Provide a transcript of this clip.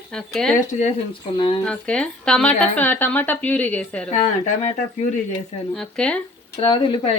Paste చేసి ఉంచుకున్నా. Okay, టమాటా puree చేశారు. టమాటా puree చేశాను. తర్వాత ఉల్లిపాయ.